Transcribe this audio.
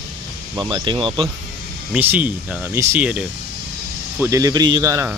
Mamat tengok apa? Misi. Ha, Misi ada. Food delivery jugalah.